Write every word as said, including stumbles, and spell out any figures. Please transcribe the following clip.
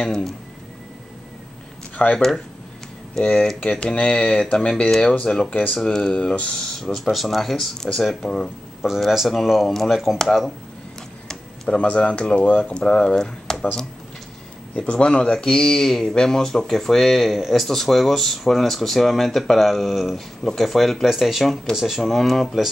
Hyber, eh, que tiene también videos de lo que es el, los, los personajes. Ese por, por desgracia no lo, no lo he comprado, pero más adelante lo voy a comprar a ver qué pasa. Y pues bueno, de aquí vemos lo que fue, estos juegos fueron exclusivamente para el, lo que fue el PlayStation, PlayStation uno, PlayStation.